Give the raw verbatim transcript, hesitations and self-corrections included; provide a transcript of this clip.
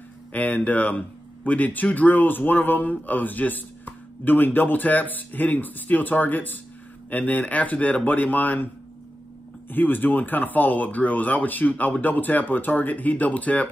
And um, we did two drills. One of them was just doing double taps, hitting steel targets. And then after that, a buddy of mine, he was doing kind of follow-up drills. I would shoot, I would double tap a target, he'd double tap.